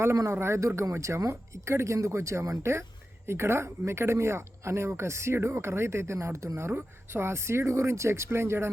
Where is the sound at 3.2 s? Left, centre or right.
Right.